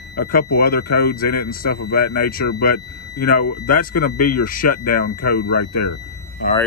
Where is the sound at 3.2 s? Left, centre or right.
Left.